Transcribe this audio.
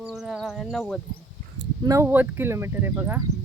90 आहे. 90 किलोमीटर आहे बघा.